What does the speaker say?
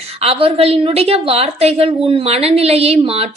அவர்களினுடைய வார்த்தைகள் உன் மனநிலையை மாற்றும்.